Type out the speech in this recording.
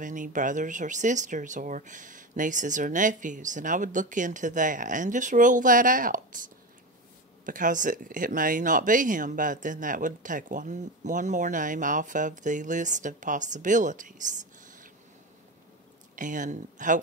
Any brothers or sisters or nieces or nephews? And I would look into that and just rule that out, because it may not be him, but then that would take one more name off of the list of possibilities. And